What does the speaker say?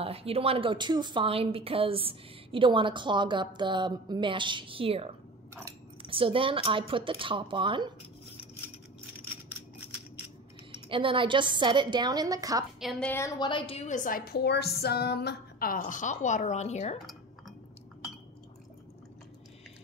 You don't want to go too fine because you don't want to clog up the mesh here. So then I put the top on, and then I just set it down in the cup. And then what I do is I pour some hot water on here.